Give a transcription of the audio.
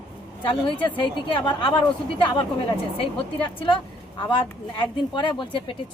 চালু হয়েছে, সেই থেকে আবার আবার ওষুধ দিতে আবার কমে গেছে। সেই ভর্তি রাখছিল, আবার একদিন পরে বলছে পেটে।